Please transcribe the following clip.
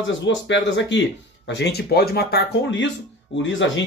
As duas pedras aqui. A gente pode matar com o liso. O liso a gente